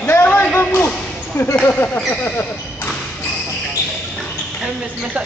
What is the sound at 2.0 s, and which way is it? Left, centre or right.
Speech, left.